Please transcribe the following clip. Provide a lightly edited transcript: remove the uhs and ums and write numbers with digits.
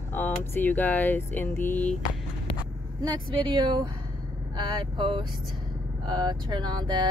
See you guys in the next video I post. Turn on that.